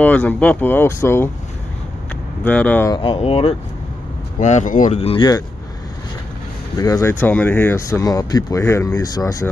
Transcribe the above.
And bumper also that I ordered. Well, I haven't ordered them yet because they told me to have some people ahead of me, so I said